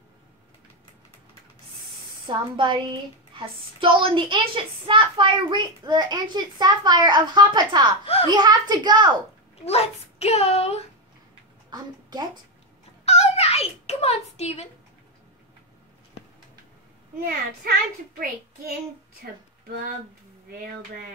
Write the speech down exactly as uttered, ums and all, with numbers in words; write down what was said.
Somebody has stolen the ancient sapphire, re- the ancient sapphire of Hapata. We have to go. Let's go. Um, get. All right. Come on, Steven. Now, time to break into Bub Vilbert.